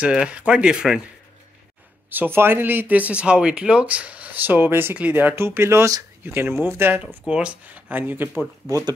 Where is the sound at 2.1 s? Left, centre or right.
Right.